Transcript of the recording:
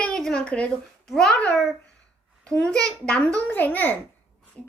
이지만 그래도 brother 동생, 남동생은.